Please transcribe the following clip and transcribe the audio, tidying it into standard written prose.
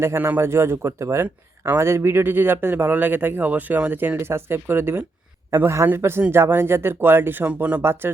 দেখা নাম্বার যোগাযোগ করতে পারেন। আমাদের ভিডিওটি যদি আপনাদের ভালো লাগে থাকে, অবশ্যই আমাদের চ্যানেলটি সাবস্ক্রাইব করে দিবেন এবং 100% জাপানি জাতের কোয়ালিটি সম্পন্ন বাচ্চার।